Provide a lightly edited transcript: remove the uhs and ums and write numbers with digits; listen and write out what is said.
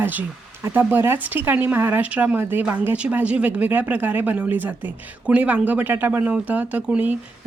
भाजी. आता बऱ्याच ठिकाणी महाराष्ट्रामध्ये वांग्याची भाजी वेगवेगळ्या प्रकारे बनवली जाते. कुणी वांगं बटाटा बनवतं तर कुणी.